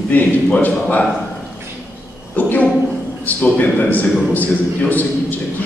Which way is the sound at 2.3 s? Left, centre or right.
Left.